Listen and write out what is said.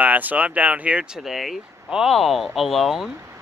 So I'm down here today, all alone.